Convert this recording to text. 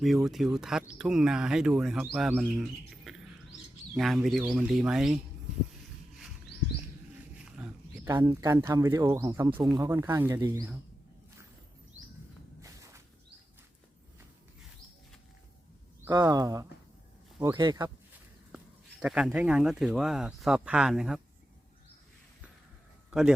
วิวทิวทัศน์ทุ่งนาให้ดูนะครับว่ามัน งานวิดีโอมันดีไหม การทำวิดีโอของซัมซุงเขาค่อนข้างจะดีครับ ก็ โอเคครับ จากการใช้งานก็ถือว่าสอบผ่านนะครับ ก็เดี๋ยว